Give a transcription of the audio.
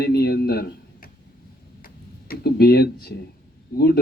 ની અંદર એક ભેદ છે, ગુઢ.